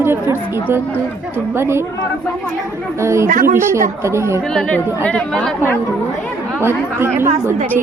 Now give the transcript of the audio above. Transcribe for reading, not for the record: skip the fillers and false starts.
Friends, ಇದೊಂದು ತುಂಬಾ ಇದ್ರ ವಿಷಯ ಅಂತಲೇ ಹೇಳ್ಕೊಬೋದು. ಅದು ಪಾಪ ಅವರು ಒಂದು ತಿಂಗಳು ಮುಂಚೆ.